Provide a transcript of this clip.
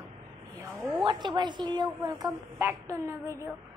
Yo, what's up guys, welcome back to another video.